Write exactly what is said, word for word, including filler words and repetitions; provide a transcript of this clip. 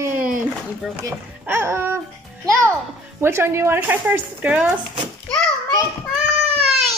You broke it. Uh-oh. No. Which one do you want to try first, girls? No, my mine.